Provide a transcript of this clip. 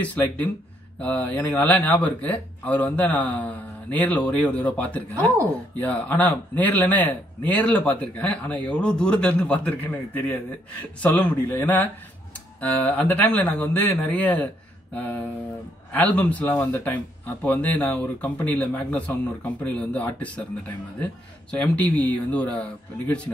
Like him. எனக்கு நல்லா ஞாபகம் இருக்கு. அவர் வந்து நான் நேர்ல ஒரே ஒரு தடவை பார்த்துருக்கேன். யா, ஆனா நேர்லன்னா நேர்ல பார்த்துருக்கேன். ஆனா எவ்வளவு தூரத்துல இருந்து பார்த்துருக்கேன்னு எனக்கு தெரியாது, சொல்ல முடியல. ஏன்னா அந்த டைம்ல நாங்க வந்து நிறைய ஆல்பம்ஸ்லாம் வந்த டைம். அப்போ வந்து நான் ஒரு கம்பெனியில், மேக்னசான் ஒரு கம்பெனியில் வந்து ஆர்டிஸ்டாக இருந்த டைம் அது. ஸோ எம்டிவி வந்து ஒரு நிகழ்ச்சி.